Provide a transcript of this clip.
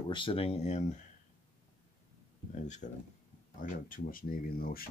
We're sitting in, I got too much Navy in the ocean.